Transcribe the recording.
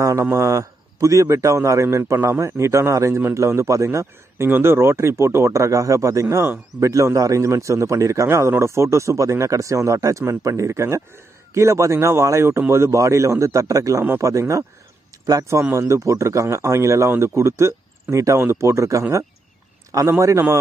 நம்ம புதிய பெட்டாக வந்து அரேஞ்ச்மெண்ட் பண்ணாமல் நீட்டான அரேஞ்ச்மெண்ட்டில் வந்து பார்த்திங்கன்னா நீங்கள் வந்து ரோட்டரி போட்டு ஓட்டுறதுக்காக பார்த்திங்கன்னா பெட்டில் வந்து அரேஞ்ச்மெண்ட்ஸ் வந்து பண்ணியிருக்காங்க. அதனோட ஃபோட்டோஸும் பார்த்திங்கன்னா கடைசியாக வந்து அட்டாச்மெண்ட் பண்ணியிருக்காங்க. கீழே பார்த்திங்கன்னா வாழை ஓட்டும் போது பாடியில் வந்து தட்டுறக்கு இல்லாமல் பார்த்திங்கன்னா பிளாட்ஃபார்ம் வந்து போட்டிருக்காங்க. ஆங்கிலெல்லாம் வந்து கொடுத்து நீட்டாக வந்து போட்டிருக்காங்க. அந்த மாதிரி நம்ம